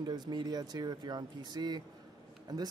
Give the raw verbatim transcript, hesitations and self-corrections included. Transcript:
Windows Media too if you're on P C. And this